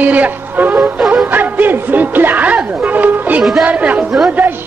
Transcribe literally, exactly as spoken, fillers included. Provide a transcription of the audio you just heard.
ريح أديت زنت العاب يقدر نحزود.